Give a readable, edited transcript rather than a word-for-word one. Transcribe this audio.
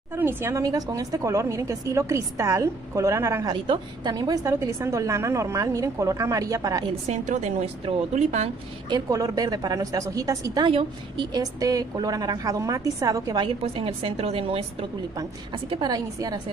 Estar iniciando, amigas, con este color, miren que es hilo cristal, color anaranjadito. También voy a estar utilizando lana normal, miren, color amarilla para el centro de nuestro tulipán, el color verde para nuestras hojitas y tallo, y este color anaranjado matizado que va a ir pues en el centro de nuestro tulipán. Así que para iniciar a hacer